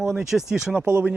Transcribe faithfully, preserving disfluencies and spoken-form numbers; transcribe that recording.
Вони частіше на половині.